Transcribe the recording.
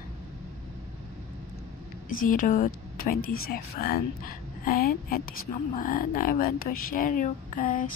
0:27, and at this moment I want to share you guys.